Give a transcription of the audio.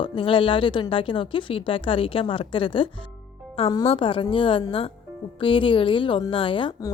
നിങ്ങളെല്ലാവരും ഇത് ഉണ്ടാക്കി നോക്കി ഫീഡ്ബാക്ക് അറിയിക്കാൻ മറക്കരുത്. അമ്മ പറഞ്ഞു തന്ന ഉപ്പേരികളിൽ ഒന്നായ.